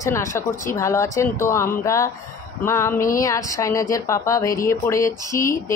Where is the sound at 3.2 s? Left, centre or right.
Centre.